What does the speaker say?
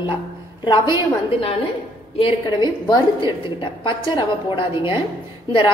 ரவையை வந்து நான் ஏற்கனவே வறுத்து எடுத்துக்கிட்டேன். பச்சை ரவை போடாதீங்க. இந்த